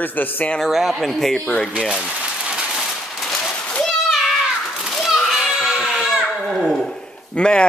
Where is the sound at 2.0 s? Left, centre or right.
Centre.